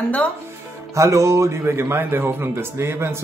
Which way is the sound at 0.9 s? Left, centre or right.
Right.